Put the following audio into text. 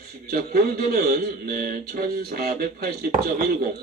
자, 골드는 네, 1480.10.